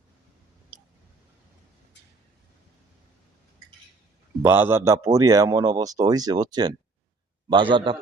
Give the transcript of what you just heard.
বাজারটা পড়িয়ে এমন অবস্থা হয়েছে, বুঝছেন, বাজারটা।